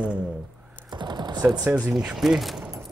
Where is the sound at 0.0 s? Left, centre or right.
Right.